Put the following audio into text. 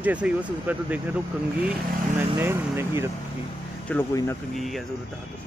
जैसे ही हो शुरू कर तो देखने तो कंघी मैंने नहीं रखी, चलो कोई ना, कंघी की क्या ज़रूरत है।